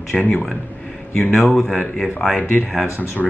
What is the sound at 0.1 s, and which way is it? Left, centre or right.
Speech, left.